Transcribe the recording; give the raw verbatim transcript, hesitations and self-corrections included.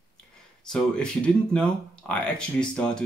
So if you didn't know, I actually started